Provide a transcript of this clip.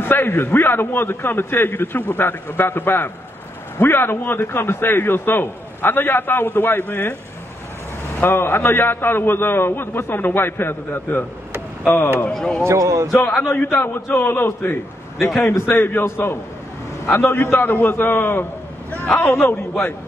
Saviors. We are the ones that come to tell you the truth about the Bible. We are the ones that come to save your soul. I know y'all thought it was the white man. I know y'all thought it was, what's some of the white pastors out there? Joel. I know you thought it was Joel Osteen. They came to save your soul. I know you thought it was, I don't know these white.